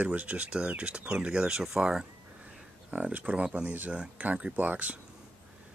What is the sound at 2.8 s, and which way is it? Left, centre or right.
Speech, right.